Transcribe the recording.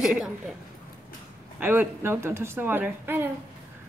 Dump it. I would, no, don't touch the water. I know.